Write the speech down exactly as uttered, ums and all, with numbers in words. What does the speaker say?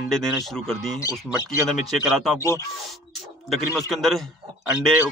अंडे देना शुरू कर दिए हैं। उस मटकी के अंदर मैं चेक कराता हूँ आपको, तकरीबन उसके अंदर अंडे।